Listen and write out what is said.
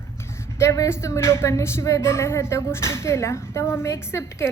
त्यावेळेस तुम्ही लोकांनी शिव्या दिल्या, ह्या त्या गोष्टी केल्या, तेव्हा मी एक्सेप्ट केलं.